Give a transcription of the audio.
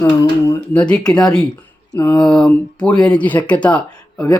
नदीकिनारी पूर येण्याची शक्यता व्यक्त.